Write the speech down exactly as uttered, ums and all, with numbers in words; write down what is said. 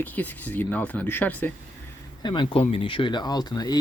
Kesik çizginin altına düşerse hemen kombinin şöyle altına.